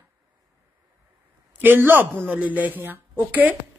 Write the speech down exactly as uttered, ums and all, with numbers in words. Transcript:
E love no lele here, okay?